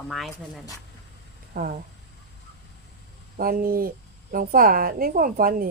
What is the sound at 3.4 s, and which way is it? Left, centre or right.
Speech, right.